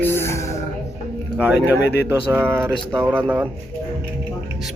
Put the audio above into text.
Kain kami dito sa restaurant naman.